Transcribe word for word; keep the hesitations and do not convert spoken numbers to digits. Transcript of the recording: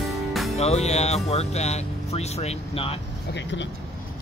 Oh yeah, work that. Freeze frame, not. Okay, come on.